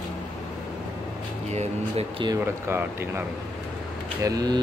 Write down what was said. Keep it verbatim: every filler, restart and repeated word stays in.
എന്തൊക്കെയാ ഇവിടെ കാട്ടിക്കണറിയോ? എല്ലാ.